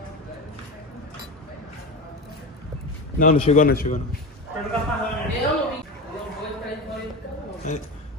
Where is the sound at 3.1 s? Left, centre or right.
Left.